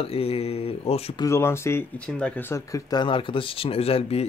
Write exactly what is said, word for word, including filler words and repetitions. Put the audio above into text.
Ee, o sürpriz olan şey için de arkadaşlar kırk tane arkadaş için özel bir